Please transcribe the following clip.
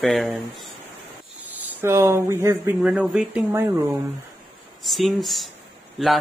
Parents. So we have been renovating my room since last.